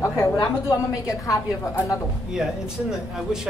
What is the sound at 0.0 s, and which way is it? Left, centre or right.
A woman's voice, left.